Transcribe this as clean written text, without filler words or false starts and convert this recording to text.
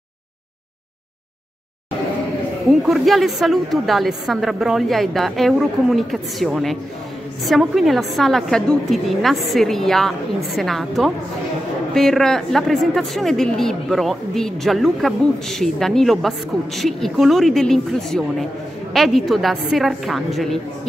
Un cordiale saluto da Alessandra Broglia e da Eurocomunicazione. Siamo qui nella sala Caduti di Nasseria in Senato per la presentazione del libro di Gianluca Bucci, Danilo Bascucci, I colori dell'inclusione, edito da Serarcangeli.